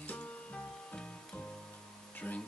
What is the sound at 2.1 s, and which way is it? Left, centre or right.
Speech, left.